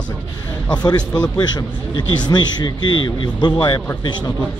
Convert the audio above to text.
Аферист Пилипишин, який знищує Київ і вбиває практично тут.